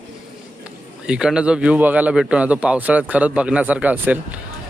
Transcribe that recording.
इकडनं जो व्ह्यू बघायला भेटतो ना, तो पावसाळ्यात खरंच बघण्यासारखा असेल.